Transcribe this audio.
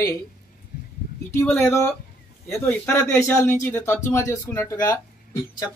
ఇటీవల ఏదో ఇతర దేశాల నుంచి ఇది తర్జుమా చేసుకున్నట్టుగా చెత్త.